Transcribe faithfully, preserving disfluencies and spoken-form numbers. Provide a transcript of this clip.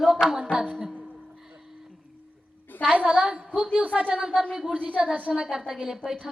लोक म्हणतात. काय झालं, खूप दिवसाच्या नंतर मी गुरुजीच्या दर्शनाकरता गेले पैठण.